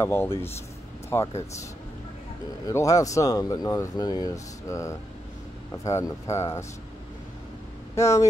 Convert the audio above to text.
Have all these pockets. It'll have some, but not as many as I've had in the past. Yeah, I mean,